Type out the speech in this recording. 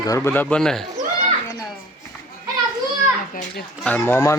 ઘર બધા બને. આ મોમા.